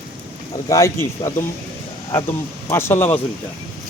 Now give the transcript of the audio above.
আর গায়ে কি একদম একদম মার্শাল্লাহ বাছুরিটা।